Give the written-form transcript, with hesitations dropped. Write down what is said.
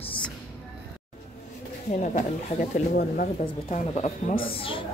هنا بقى الحاجات اللي هو المخبز بتاعنا بقى في مصر.